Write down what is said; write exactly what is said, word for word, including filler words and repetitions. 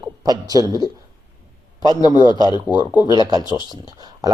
పద్దెనిమిది, పంతొమ్మిదవ తారీఖు వరకు వీళ్ళ కలిసి వస్తుంది. అలా.